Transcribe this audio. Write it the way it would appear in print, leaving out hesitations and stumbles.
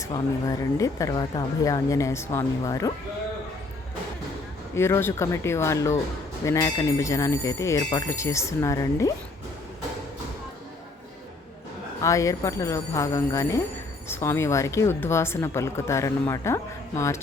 స్వామివారండి. తర్వాత అభయ ఆంజనేయ స్వామివారు. ఈరోజు కమిటీ వాళ్ళు వినాయక నిమజ్జనానికి అయితే ఏర్పాట్లు చేస్తున్నారండి. ఆ ఏర్పాట్లలో భాగంగానే స్వామివారికి ఉద్వాసన పలుకుతారన్నమాట. మార్చి.